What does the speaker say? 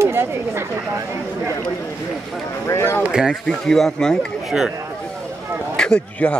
Can I speak to you off mic? Sure. Good job.